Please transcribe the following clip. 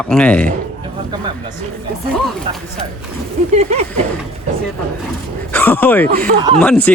Nge. Ôi, măn si.